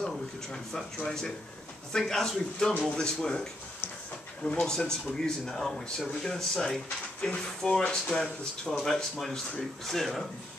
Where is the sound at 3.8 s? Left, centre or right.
Left.